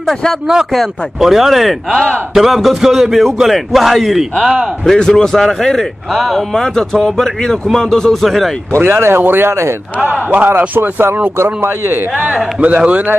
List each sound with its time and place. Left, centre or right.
1.2 s a man's voice: centre
4.9 s speech: centre
8.7 s speech: right
9.5 s speech: right
10.3 s speech: right
10.7 s speech: right
12.5 s a man's voice: right